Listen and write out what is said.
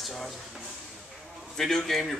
Video game you're